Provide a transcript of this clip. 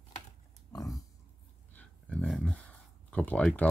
And then a couple of Ike.